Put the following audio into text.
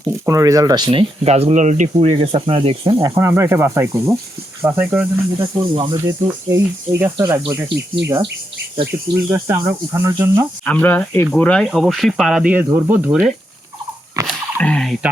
কোনো রেজাল্ট আসেনি। গাছগুলো অলরেডি পুড়ে গেছে, আপনারা দেখছেন। এখন আমরা এটা বাছাই করব। বাছাই করার জন্য যেটা করব, আমরা যেহেতু এই গাছটা রাখবো, এটা একটা স্ত্রী গাছ, এটা হচ্ছে পুরুষ গাছটা আমরা উঠানোর জন্য আমরা এই গোড়ায় অবশ্যই পাড়া দিয়ে ধরবো, ধরে।